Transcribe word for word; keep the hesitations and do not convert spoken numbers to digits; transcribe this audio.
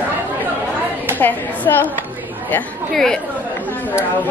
Okay, so, yeah, period.